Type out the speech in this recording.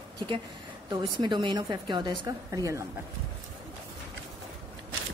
ठीक है, तो इसमें domain of F क्या होता है इसका, रियल नंबर।